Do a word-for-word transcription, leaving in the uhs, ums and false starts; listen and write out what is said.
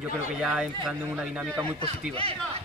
Yo creo que ya entrando en una dinámica muy positiva.